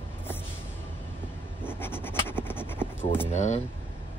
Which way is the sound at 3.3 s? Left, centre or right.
Left.